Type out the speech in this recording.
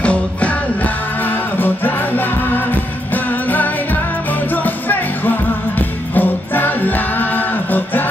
吼哒啦，吼哒啦，哪来那么多废话？吼哒啦，吼哒。